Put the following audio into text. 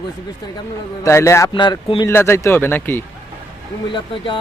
তাইলে আপনার কুমিল্লা যাইতে হবে নাকি? কুমিল্লা থেকে।